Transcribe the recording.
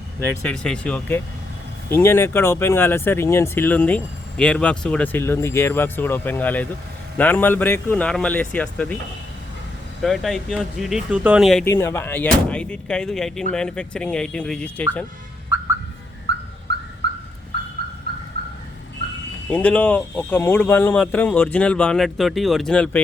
Right side chassis okay. Engine ఎక్కడ open కాలేదు sir. Engine సిల్ ఉంది. గేర్ బాక్స్ కూడా సిల్ ఉంది. గేర్ బాక్స్ కూడా ఓపెన్ కాలేదు. Normal break, normal AC వస్తుంది. టొయోటా ఎటియోస్ జీడీ 2018, ఐదుకి ఐదు, 18 manufacturing, 18 registration. ఇందులో ఒక మూడు బండ్లు మాత్రం ఒరిజినల్ బానెట్ తోటి, ఒరిజినల్.